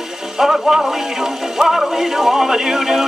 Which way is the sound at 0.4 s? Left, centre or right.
Centre.